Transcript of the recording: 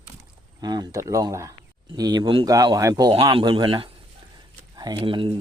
ตัดลองล่ะนี่ผมกะว่าให้พ่อห้ามเพื่อนๆนะ ให้มัน